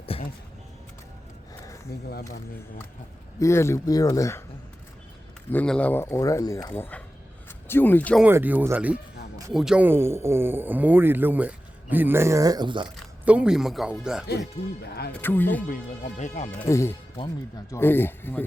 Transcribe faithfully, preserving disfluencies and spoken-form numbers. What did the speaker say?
မင်္ဂလာပါမင်္ဂလာပါ ပေးရလူပေးတော့လဲမင်္ဂလာပါအော်ရနေတာပေါ့ကျုံနေကျောင်းရဲ့ဒီဥစ္စာလေဟိုကျောင်းဟိုအမိုးတွေလုံးမဲ့ဒီနံရံရဲ့ဥစ္စာသုံးပေမကောက်ဘူးသား အေးထူးပါ အထူးကြီး သုံးပေကဘဲကမလဲ အေး တစ်မီတာကျော် အေး ဒီမှာ။